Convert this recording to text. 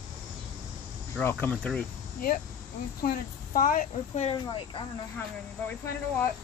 They're all coming through. Yep. We've planted five. We planted like, I don't know how many, but we planted a lot.